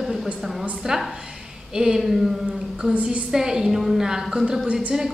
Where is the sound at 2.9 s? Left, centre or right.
Right.